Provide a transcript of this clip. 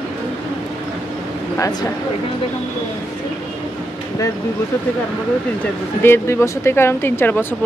আচ্ছা, এখানে দেখুন 1.5-2 বছর থেকে আরম্ভ করে 3-4 বছর। 1.5-2 বছর থেকে আরম্ভ 3-4 বছর।